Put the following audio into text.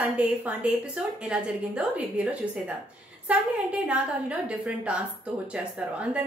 Sunday funday episode ఎలా జరిగిందో రివ్యూలో చూసేద్దాం. సండే అంటే నాగార్జున డిఫరెంట్ టాస్క్ తో వచ్చేస్తారు. అందరినీ.